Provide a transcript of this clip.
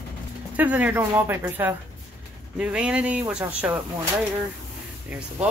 Tim's in here doing wallpaper, so new vanity, which I'll show it more later. There's the wallpaper.